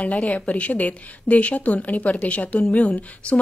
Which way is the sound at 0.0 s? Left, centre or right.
Left.